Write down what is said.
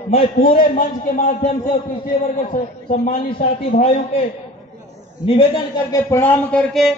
मैं पूरे मंच के माध्यम से और पिछड़े वर्ग सम्मानित साथी भाइयों के निवेदन करके, प्रणाम करके।